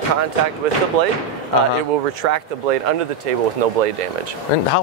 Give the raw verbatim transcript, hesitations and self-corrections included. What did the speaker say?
Contact with the blade, uh, Uh-huh. it will retract the blade under the table with no blade damage. And how